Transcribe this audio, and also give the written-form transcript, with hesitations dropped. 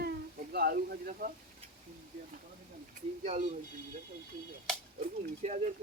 আলু ভাজি দেখো, তিনটে আলু ভাজি দেখো, ওরকম মুছে আছে।